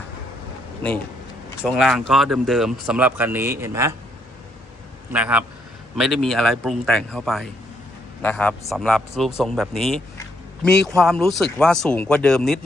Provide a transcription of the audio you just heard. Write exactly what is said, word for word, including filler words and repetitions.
นี่ช่วงล่างก็เดิมๆสำหรับคันนี้เห็นไหม นะครับ ไม่ได้มีอะไรปรุงแต่งเข้าไป นะครับสำหรับรูปทรงแบบนี้ มีความรู้สึกว่าสูงกว่าเดิมนิด